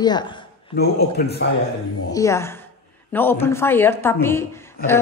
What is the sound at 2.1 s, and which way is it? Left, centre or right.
A woman's voice, centre.